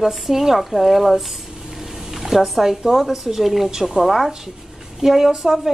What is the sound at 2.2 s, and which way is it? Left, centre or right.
A woman's voice, centre.